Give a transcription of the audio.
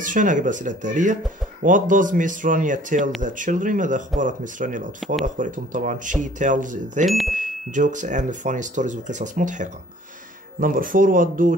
أجيب الأسئلة التالية. What does Miss Rania tell the children؟ ماذا أخبرت Miss Rania الأطفال؟ أخبرتهم طبعا she tells them jokes and funny stories، وقصص مضحكة. Number 4، What do